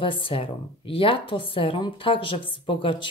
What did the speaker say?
Serum. Ja to serum także wzbogaciłam.